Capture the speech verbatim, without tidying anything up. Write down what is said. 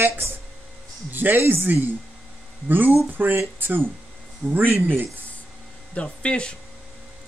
X Jay-Z Blueprint two Remix. The official.